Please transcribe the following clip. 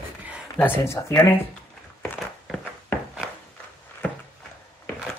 Las sensaciones.